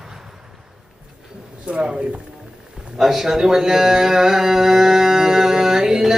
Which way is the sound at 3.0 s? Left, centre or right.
Centre.